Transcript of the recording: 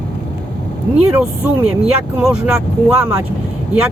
Nie rozumiem, jak można kłamać, jak